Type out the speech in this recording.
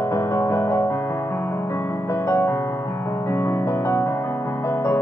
(no speech)